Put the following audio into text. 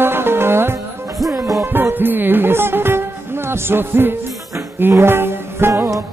Θεέ μου από της να σωθεί η ανθρωπιά.